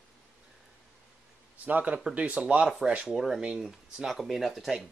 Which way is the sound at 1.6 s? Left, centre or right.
Right.